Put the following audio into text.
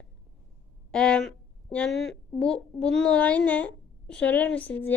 Yani bunun olayı ne? Söyler misiniz?